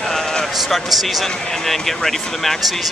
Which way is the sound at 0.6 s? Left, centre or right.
Centre.